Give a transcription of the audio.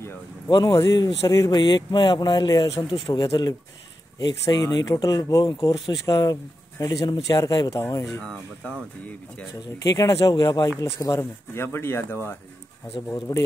वो हजी शरीर भाई एक में अपना ले संतुष्ट हो गया तो एक सही नहीं, टोटल कोर्स तो इसका मेडिसिन में 4 का ही बताओ है जी। हाँ बताओ तो ये भी। अच्छा, क्या कहना चाहोगे आप आई प्लस के बारे में? यह बढ़िया दवा है जी। अच्छा, बहुत बढ़िया।